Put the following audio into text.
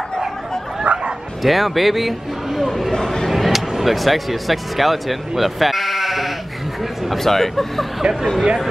Damn, baby. You look sexy, a sexy skeleton with a fat. I'm sorry.